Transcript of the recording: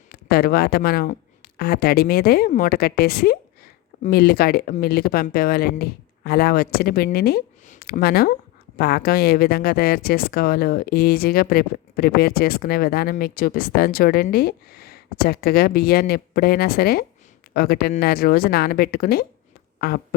తరువాత మనం ఆ తడి మీదే మూట కట్టేసి మిల్లుకి పంపేవాళ్ళండి. అలా వచ్చిన పిండిని మనం పాకం ఏ విధంగా తయారు చేసుకోవాలో ఈజీగా ప్రిపేర్ చేసుకునే విధానం మీకు చూపిస్తాను చూడండి. చక్కగా బియ్యాన్ని ఎప్పుడైనా సరే 1.5 రోజు నానబెట్టుకుని అప్పుడు.